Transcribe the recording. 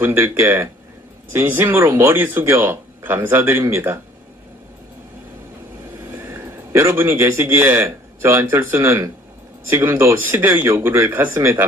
분들께 진심으로 머리 숙여 감사드립니다. 여러분이 계시기에 저 안철수는 지금도 시대의 요구를 가슴에